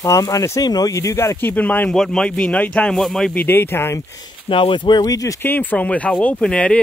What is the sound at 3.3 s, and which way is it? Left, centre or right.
Speech, left.